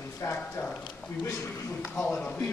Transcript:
In fact, we wish we could call it a leader.